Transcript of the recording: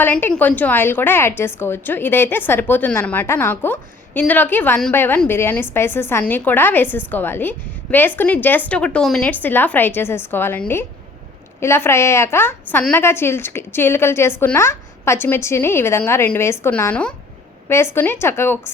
కావాలంటే ఇంకొంచెం ఆయిల్ కూడా యాడ్ చేసుకోవచ్చు. ఇదైతే సరిపోతుందనమాట నాకు. ఇందులోకి 1 by 1 biryani spices అన్నీ కూడా వేసేసుకోవాలి. వేసుకుని జస్ట్ ఒక 2 మినిట్స్ ఇలా ఫ్రై చేసేసుకోవాలండి. ఇలా ఫ్రై అయ్యాక సన్నగా చీలికలు చేసుకున్న పచ్చిమిర్చిని ఈ విధంగా 2 వేసుకున్నాను. వేసుకుని చక్కగా.